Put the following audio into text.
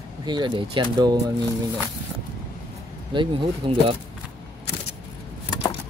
Khi là để chèn đồ mà mình lại lấy mình hút thì không được.